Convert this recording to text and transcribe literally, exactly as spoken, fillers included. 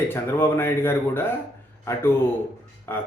చంద్రబాబు నాయుడు గారు కూడా అటు.